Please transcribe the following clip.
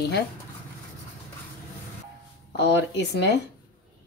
है। और इसमें।